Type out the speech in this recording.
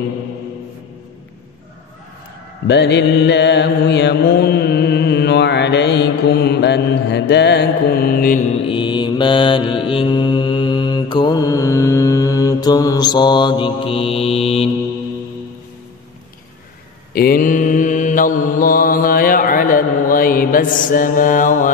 بل الله يمن عليكم أن هداكم للإيمان إن كنتم صادقين. إن الله يعلم غيب السماوات.